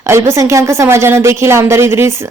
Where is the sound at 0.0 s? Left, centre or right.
Right.